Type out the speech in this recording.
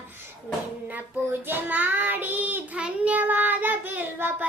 ನಿನ್ನ ಪೂಜೆ ಮಾಡಿ ಧನ್ಯವಾದ ಬಿಲ್ವ.